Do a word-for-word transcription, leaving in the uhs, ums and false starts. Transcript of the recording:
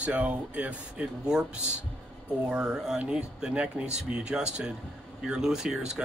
So if it warps or uh, need, the neck needs to be adjusted, your luthier is going